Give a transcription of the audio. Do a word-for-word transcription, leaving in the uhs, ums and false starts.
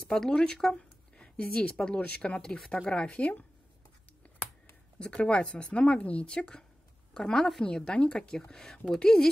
Подложечка. Здесь подложечка на три фотографии. Закрывается у нас на магнитик. Карманов нет, да, никаких. Вот, и здесь